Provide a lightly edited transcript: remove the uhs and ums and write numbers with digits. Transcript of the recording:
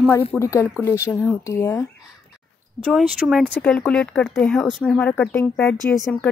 हमारी पूरी कैलकुलेशन होती है। जो इंस्ट्रूमेंट से कैलकुलेट करते हैं उसमें हमारा cutting pad, GSM।